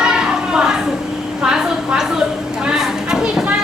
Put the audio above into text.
ขวาสุด ขวาสุด ขวาสุด มา อาทิตย์มา